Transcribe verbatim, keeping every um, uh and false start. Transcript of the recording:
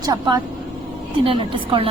ಚಪಾತಿನ ಲಟ್ಟಿಸ್ಕೊಳ್ಳ.